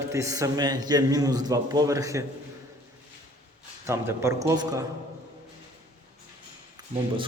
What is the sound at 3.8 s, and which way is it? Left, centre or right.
A man's voice, centre.